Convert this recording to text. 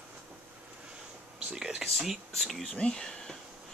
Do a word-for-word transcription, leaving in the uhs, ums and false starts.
So you guys can see, excuse me.